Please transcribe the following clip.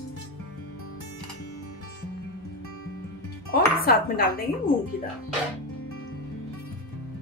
और साथ में डाल देंगे मूंग की दाल।